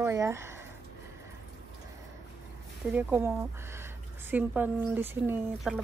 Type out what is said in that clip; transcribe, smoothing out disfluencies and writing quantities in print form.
Ya. Jadi aku mau simpan di sini terlebih.